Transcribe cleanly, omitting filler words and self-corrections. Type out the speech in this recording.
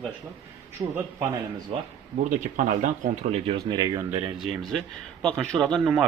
Arkadaşlar, şurada bir panelimiz var. Buradaki panelden kontrol ediyoruz nereye göndereceğimizi. Bakın şurada numara.